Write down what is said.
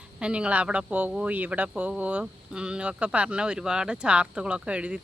നിങ്ങൾ അവിടെ പോകൂ ഇവിടെ പോകൂ ഒക്കെ പറഞ്ഞ ഒരുപാട് ചാർട്ടുകളൊക്കെ എഴുതി.